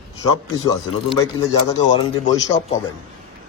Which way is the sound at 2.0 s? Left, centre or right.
Centre.